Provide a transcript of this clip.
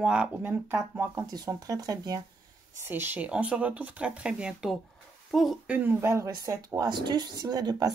Mois ou même 4 mois quand ils sont très très bien séchés. On se retrouve très très bientôt pour une nouvelle recette ou astuce. Si vous êtes de passage.